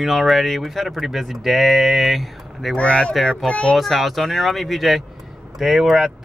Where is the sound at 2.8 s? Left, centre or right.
Left.